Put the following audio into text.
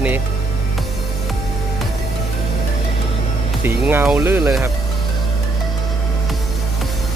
นี้ สีเงาลื่นเลยนะครับ